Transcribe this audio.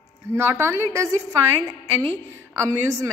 Not only does he find any amusement.